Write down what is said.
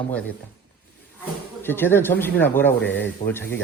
먹어야 되겠다. 쟤들은 점심이나 뭐라 그래. 먹을 자격이.